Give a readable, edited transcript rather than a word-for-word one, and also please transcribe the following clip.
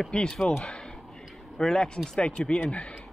A peaceful, relaxing state to be in.